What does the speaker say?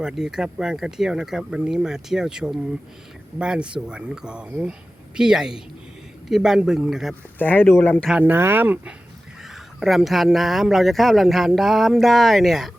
วัสดีครับว่างก็เที่ยวนะครับ วันนี้มาเที่ยวชม บ้านสวนของพี่ใหญ่ ที่บ้านบึงนะครับ แต่ให้ดูลำธารน้ำ ลำธารน้ำเราจะข้ามลำธารน้ำได้เนี่ย